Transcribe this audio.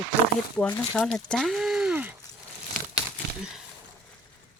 เก็บเห็ดปวกนำเขาละจ้า